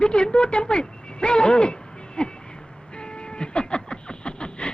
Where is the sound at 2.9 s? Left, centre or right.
Left.